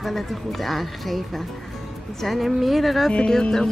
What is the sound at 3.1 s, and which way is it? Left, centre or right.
Speech, left.